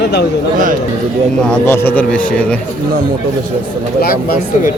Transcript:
না, 10,000 বেশি হবে। না, মোটো বেশি হচ্ছে না ভাই, দাম করছে।